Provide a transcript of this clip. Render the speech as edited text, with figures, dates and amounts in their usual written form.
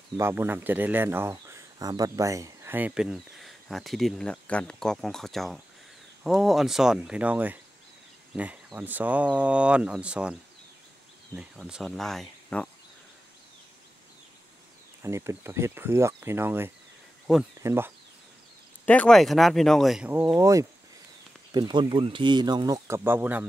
ບ່າວບຸນນຳຈະໄດ້ແລ່ນເອົາບັດໃບໃຫ້ເປັນທີ່ດິນ ແລະ ການປະກອບຂອງເຂົາເຈົ້າ. ໂອ້ ອອນຊອນພີ່ນ້ອງເອີຍ ນີ້ ອອນຊອນ ອອນຊອນ ນີ້ ອອນຊອນຫຼາຍເນາະ. ອັນນີ້ເປັນປະເພດເຜືອກພີ່ນ້ອງເອີຍ ພຸ້ນ ເຫັນບໍ່ ແຕກໄວຂະໜາດພີ່ນ້ອງເອີຍ. ໂອ້ຍ ເປັນຜົນບຸນທີ່ນ້ອງນົກກັບບ່າວບຸນນຳ